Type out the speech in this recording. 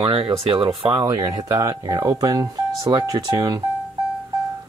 Corner, you'll see a little file. You're gonna hit that. You're gonna open, select your tune.